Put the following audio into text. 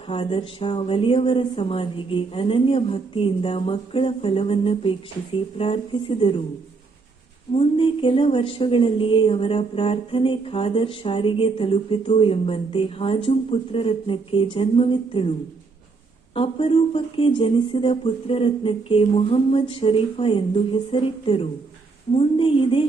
ಖಾದರ್ ಷಾ ವಲಿಯವರ ಸಮಾಧಿಗೆ ಅನನ್ಯ ಭಕ್ತಿಯಿಂದ ಮಕ್ಕಳ ಫಲವನ್ನಪೇಕ್ಷಿಸಿ ಪ್ರಾರ್ಥಿಸಿದರು. ಮುಂದೆ ಕೆಲ ವರ್ಷಗಳಲ್ಲಿಯೇ ಅವರ ಪ್ರಾರ್ಥನೆ ಖಾದರ್ ಷಾರಿಗೆ ತಲುಪಿತೋ ಎಂಬಂತೆ ಹಾಜುಂ ಪುತ್ರರತ್ನಕ್ಕೆ ಜನ್ಮವಿತ್ತಳು. ಅಪರೂಪಕ್ಕೆ ಜನಿಸಿದ ಪುತ್ರರತ್ನಕ್ಕೆ ಮೊಹಮ್ಮದ್ ಶರೀಫ ಎಂದು ಹೆಸರಿಟ್ಟರು. ಮುಂದೆ ಇದೇ.